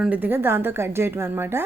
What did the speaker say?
ఉండిద్ది కదా, దాంతో కట్ చేయటం అనమాట.